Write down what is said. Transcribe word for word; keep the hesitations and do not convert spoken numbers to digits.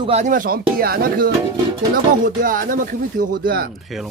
ดูกันนี่มันสองปีอ่ะนั่นคือถึงแล้วก็หัวเดือนั่นมันคือไม่ถือหัวเดือ เทลง。